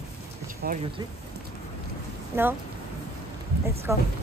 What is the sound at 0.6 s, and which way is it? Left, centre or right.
Speech, right.